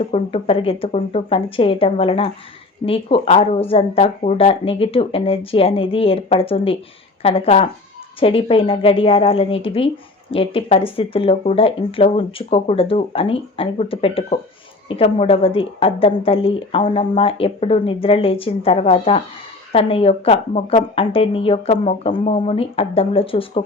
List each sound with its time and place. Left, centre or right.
0.0 s a woman's voice: left